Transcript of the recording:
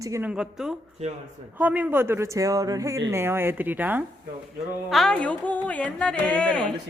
움직이는 것도 제어할 수가 있죠. 허밍버드로 제어를 했네요, 애들이랑. 여러 아, 요거 옛날에 네, 옛날에 만드신.